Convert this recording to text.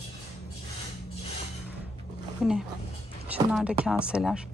Bu ne? Şunlar da kaseler.